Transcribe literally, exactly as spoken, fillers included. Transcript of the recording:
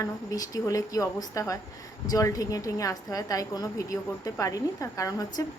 বৃষ্টি হলে কি অবস্থা হয়, জল ঠেঙে ঠেঙে আসতে হয়, তাই কোনো ভিডিও করতে পারিনি। তার কারণ হচ্ছে।